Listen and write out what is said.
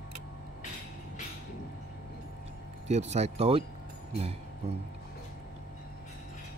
ទៀតខ្សែតូចនេះបង។